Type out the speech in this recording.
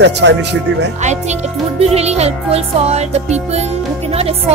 अच्छा initiative है। I think it would be really helpful for the people who cannot afford.